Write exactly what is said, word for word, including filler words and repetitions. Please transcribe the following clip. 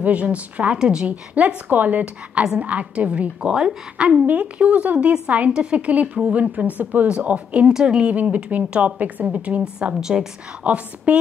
Revision strategy. Let's call it as an active recall, and make use of these scientifically proven principles of interleaving between topics and between subjects, of space.